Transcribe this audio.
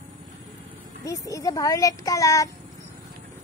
This is a violet color.